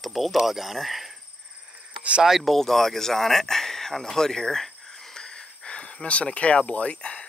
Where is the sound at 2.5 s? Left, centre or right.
Centre.